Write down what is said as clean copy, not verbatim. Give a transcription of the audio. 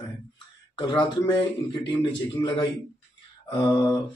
है। कल रात्रि में इनकी टीम ने चेकिंग लगाई।